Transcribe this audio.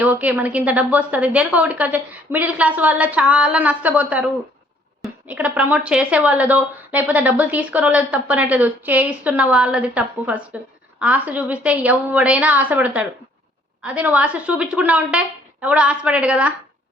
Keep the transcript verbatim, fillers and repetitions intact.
Okay, మనకి ఇంత డబ్బు వస్తుంది, దేనికో ఒకటి ఖర్చు. మిడిల్ క్లాస్ వాళ్ళ చాలా నష్టపోతారు. ఇక్కడ ప్రమోట్ చేసే వాళ్ళదో లేకపోతే డబ్బులు తీసుకునే వాళ్ళది తప్పు అనట్లేదు, చేయిస్తున్న వాళ్ళది తప్పు. ఫస్ట్ ఆశ చూపిస్తే ఎవడైనా ఆశపడతాడు. అదే నువ్వు ఆశ చూపించకుండా ఉంటే ఎవడో ఆశపడాడు కదా.